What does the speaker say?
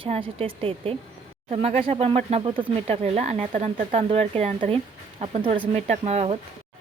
छान अशी टेस्ट येते. तर मगाशी आपण मटणापुरतंच मीठ टाकलेलं आणि आता नंतर तांदूळ ॲड केल्यानंतरही आपण थोडंसं मीठ टाकणार आहोत.